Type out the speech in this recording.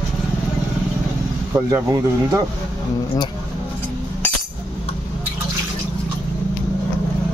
କଲିଜା ପୁଣି ଦେବିନି ତ?